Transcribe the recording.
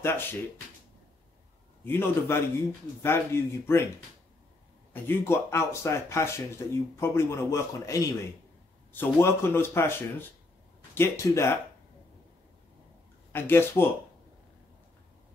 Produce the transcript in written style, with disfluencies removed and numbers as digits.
That shit. You know the value you bring. And you've got outside passions that you probably want to work on anyway. So work on those passions, get to that, and guess what?